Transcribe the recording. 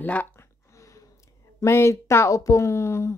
May tao pong